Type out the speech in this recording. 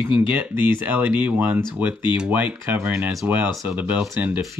You can get these LED ones with the white covering as well, so the built-in diffuser.